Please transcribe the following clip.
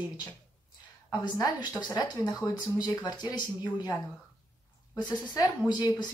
А вы знали, что в Саратове находится музей квартиры семьи Ульяновых? В СССР музею